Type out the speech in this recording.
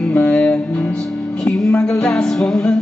My eyes, keep my glass full.